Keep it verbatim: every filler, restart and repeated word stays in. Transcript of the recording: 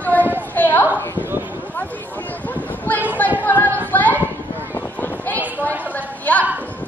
Short tail. Place my foot on his leg, and he's going to lift me up.